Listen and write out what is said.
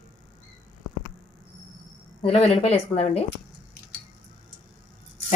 ఇందులో వెల్లుల్లిపాయలు వేసుకుందామండి.